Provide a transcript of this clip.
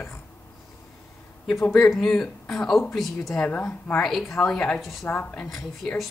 Je probeert nu ook plezier te hebben, maar ik haal je uit je slaap en geef je er.